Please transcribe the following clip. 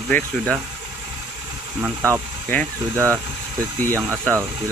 Brake sudah mantap, oke, sudah seperti yang asal.